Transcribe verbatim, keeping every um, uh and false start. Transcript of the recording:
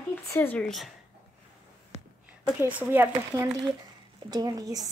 I need scissors. Okay, so we have the handy dandy.